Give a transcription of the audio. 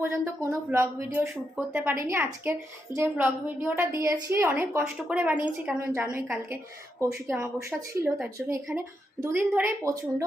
পর্যন্ত কোনো vlog video shoot করতে পারিনি। আজকের যে ভ্লগ ভিডিওটা দিয়েছি অনেক কষ্ট করে বানিয়েছি, কারণ জানোই কালকে কৌশিকী অমাবস্যা ছিল, তার জন্য এখানে দুদিন ধরেই প্রচণ্ড।